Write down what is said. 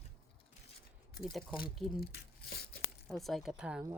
มีแต่ของกิน เราใส่กระถางไว้